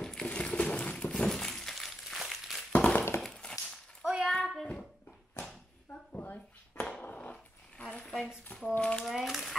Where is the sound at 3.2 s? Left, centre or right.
Centre.